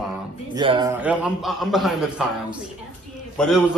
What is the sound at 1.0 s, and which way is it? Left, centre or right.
A man's voice, centre.